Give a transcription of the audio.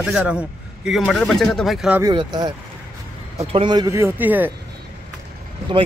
जा रहा हूँ क्योंकि मटर बचेगा तो भाई ख़राब ही हो जाता है। अब थोड़ी मोड़ी बिक्री होती है तो भाई।